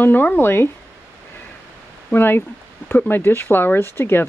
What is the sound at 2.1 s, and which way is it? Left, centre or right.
Speech, left.